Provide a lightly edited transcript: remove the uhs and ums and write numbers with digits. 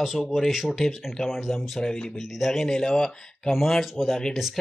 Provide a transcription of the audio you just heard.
تاسو وګورئ، show tabs and commands دا موږ سره available دي. د هغې نه علاوه commands او د هغې.